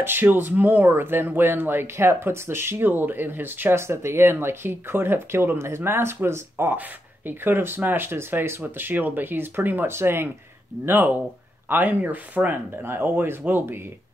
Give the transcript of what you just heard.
Chills more than when, like, Cap puts the shield in his chest at the end. Like, he could have killed him. His mask was off. He could have smashed his face with the shield, but he's pretty much saying, no, I am your friend, and I always will be.